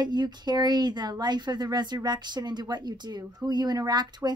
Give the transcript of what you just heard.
You carry the life of the resurrection into what you do, who you interact with.